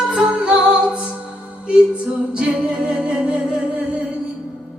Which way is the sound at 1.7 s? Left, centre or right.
Centre.